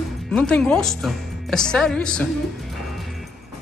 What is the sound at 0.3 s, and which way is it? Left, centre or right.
A woman's voice, centre.